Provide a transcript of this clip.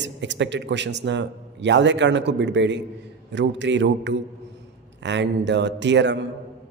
Expected ಕ್ವಶನ್ಸ್ನ ಯಾವುದೇ ಕಾರಣಕ್ಕೂ ಬಿಡಬೇಡಿ. Root 3, root 2 and theorem.